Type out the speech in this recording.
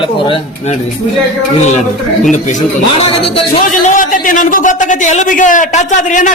ನಡ್ರಿ, ಇಲ್ಲ ನಡ್ರಿ, ಮುಂದೆ ಪೇಷಂಟ್. ಸೂಜಿ ನೋವಾಕತಿ, ನನ್ಗೂ ಗೊತ್ತಾಕತಿ. ಎಲುಬಿಗೆ ಟಚ್ ಆದ್ರೆ ಏನ?